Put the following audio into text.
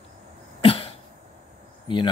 You